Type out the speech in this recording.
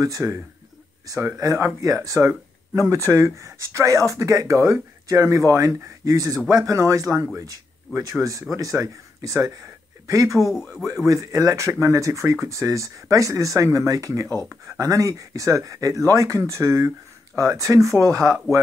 Two. So, so number two, straight off the get-go, Jeremy Vine uses a weaponised language, which was, what did he say? He said, people with electric magnetic frequencies, basically the same, they're making it up. And then he said it likened to tinfoil hat.